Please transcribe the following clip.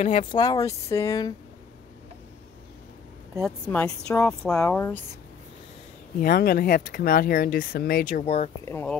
Gonna have flowers soon. That's my strawflowers. Yeah, I'm gonna have to come out here and do some major work in a little